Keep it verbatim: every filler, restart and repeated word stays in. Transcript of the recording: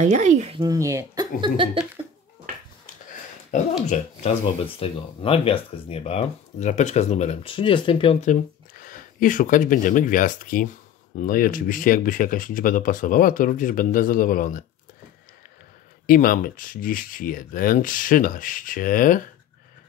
Ja ich nie. No dobrze, czas wobec tego na gwiazdkę z nieba. Drapeczka z numerem trzydziestym piątym i szukać będziemy gwiazdki. No i oczywiście jakby się jakaś liczba dopasowała, to również będę zadowolony. I mamy trzydzieści jeden, trzynaście.